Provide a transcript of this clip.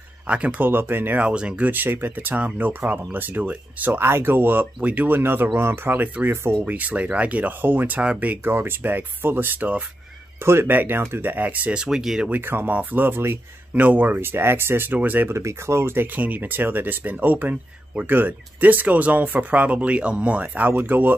I can pull up in there. I was in good shape at the time. No problem. Let's do it. So I go up. We do another run probably 3 or 4 weeks later. I get a whole entire big garbage bag full of stuff. Put it back down through the access. We get it. We come off lovely. No worries. The access door is able to be closed. They can't even tell that it's been open. We're good. This goes on for probably a month. I would go up.